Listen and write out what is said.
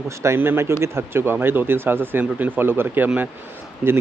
कुछ टाइम में मैं, क्योंकि थक चुका हूँ भाई 2-3 साल से same routine follow करके। अब मैं ज़िंदगी।